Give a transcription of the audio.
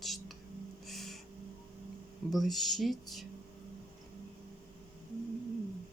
Бачите, блищить.